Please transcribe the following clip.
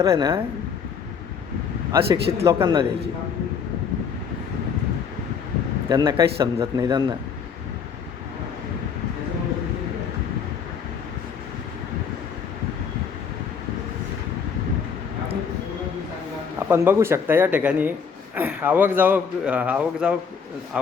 आहे ना, अशिक्षित लोकांना द्यायची, त्यांना काहीच समजत नाही त्यांना. आपण बघू शकता या ठिकाणी आवक जावक.